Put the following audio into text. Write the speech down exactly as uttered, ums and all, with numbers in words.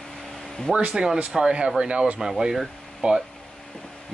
Worst thing on this car I have right now is my lighter, but